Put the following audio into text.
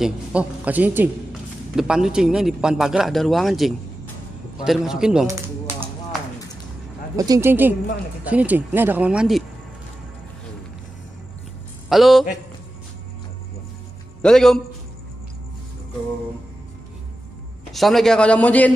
Cing. Oh, kasih Cing. Depan tuh, Cing. Ini di depan pagar ada ruangan, Cing. Kita dimasukin belum? Oh, Cing, Cing, Cing. Sini, Cing. Ini ada kamar mandi. Halo. Assalamualaikum. Assalamualaikum, kalau mungkin.